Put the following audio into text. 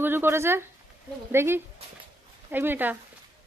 করেছে দেখি এই মেয়েটা।